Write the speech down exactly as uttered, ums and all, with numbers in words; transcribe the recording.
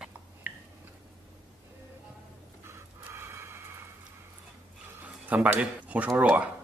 咱们把这红烧肉啊。